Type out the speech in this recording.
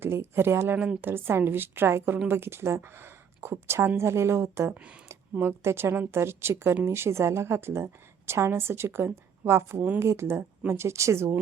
घरी आल्यानंतर sandwich try करून बघितलं, खूप छान झालेलं होतं. मग त्याच्यानंतर चिकन मी शिजायला घातलं. छान असं चिकन वाफवून घेतलं, म्हणजे शिजवून.